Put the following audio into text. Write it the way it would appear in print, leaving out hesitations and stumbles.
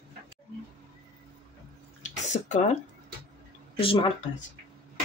السكر جوج معلقات.